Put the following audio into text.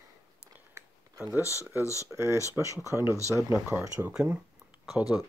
And this is a special kind of Zadnikar token called a